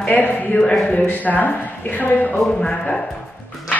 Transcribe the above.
Echt heel erg leuk staan. Ik ga hem even openmaken.